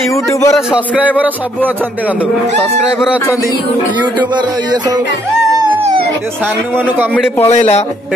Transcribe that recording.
ୟୁଟ୍ୟୁବର subscriber ସବୁ ଅଛନ୍ତି, ଦେଖନ୍ତୁ, ସବସ୍କ୍ରାଇବର ଅଛନ୍ତି, ୟୁଟ୍ୟୁବର ଇଏ ସବୁ। ଏ ସାନୁ ମନୁ କମେଡି ପଳେଇଲା।